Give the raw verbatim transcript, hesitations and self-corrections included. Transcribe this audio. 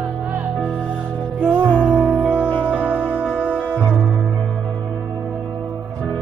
No.